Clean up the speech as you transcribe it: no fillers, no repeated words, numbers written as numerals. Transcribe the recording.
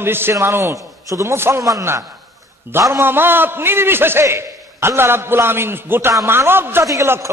বিশ্বের মানুষ, শুধু মুসলমান না, ধর্মমত নির্বিশেষে আল্লাহ রাব্বুল আলামিন গোটা মানব জাতিকে লক্ষ্য।